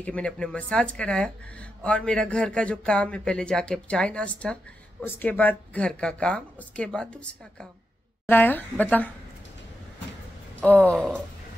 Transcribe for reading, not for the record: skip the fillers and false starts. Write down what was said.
कि मैंने अपने मसाज कराया और मेरा घर का जो काम है, पहले जाके चाय नाश्ता, उसके बाद घर का काम, उसके बाद दूसरा काम। आया बता। ओ।